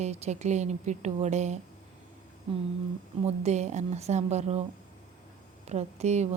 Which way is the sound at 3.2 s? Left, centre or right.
Right.